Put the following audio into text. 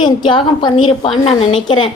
தியாகம் பண்ணியிருப்பான்னு நான் நினைக்கிறேன்.